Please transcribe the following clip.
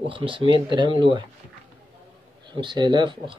500 درهم الواحد، 5500.